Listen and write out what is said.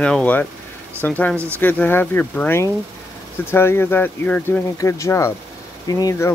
Know what? Sometimes it's good to have your brain to tell you that you're doing a good job. You need a